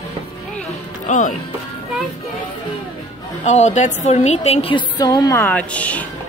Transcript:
Oh. Oh, that's for me. Thank you so much.